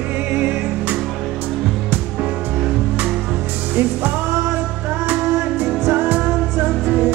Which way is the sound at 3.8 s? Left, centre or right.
Right.